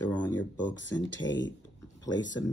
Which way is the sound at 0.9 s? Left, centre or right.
Centre.